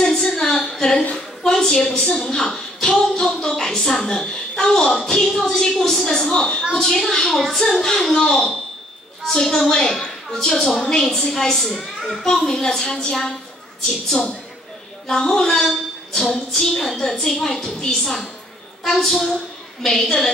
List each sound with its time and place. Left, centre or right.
0.0 s a sound: centre
1.1 s a woman's voice: centre
6.2 s a woman's voice: left
6.7 s a woman's voice: centre
7.3 s a woman's voice: centre
7.6 s a woman's voice: centre
12.3 s a woman's voice: centre